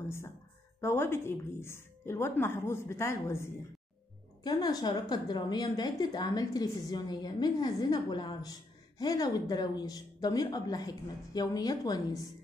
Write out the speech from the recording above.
أنثى، بوابة إبليس، الواد محروس بتاع الوزير. كما شاركت دراميا بعدة أعمال تلفزيونية منها زينب والعرش، هالة والدراويش، ضمير أبلة حكمت، يوميات ونيس.